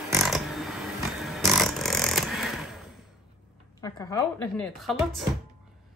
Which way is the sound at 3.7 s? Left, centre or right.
Centre.